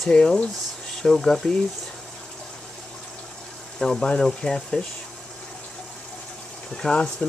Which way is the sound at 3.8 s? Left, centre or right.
Centre.